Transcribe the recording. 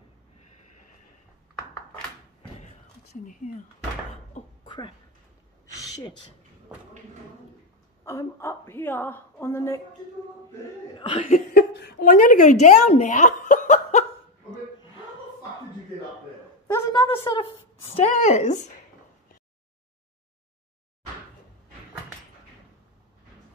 What's in here? Oh, crap. Shit. I'm up here on the next... Well, I'm going to go down now. I mean, how the fuck did you get up there? There's another set of stairs.